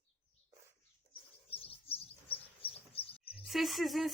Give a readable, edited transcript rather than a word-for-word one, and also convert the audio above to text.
Sessizliğin.